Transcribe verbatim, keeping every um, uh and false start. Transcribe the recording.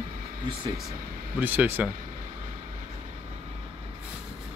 Bir yuz sakson. Bir yuz sakson.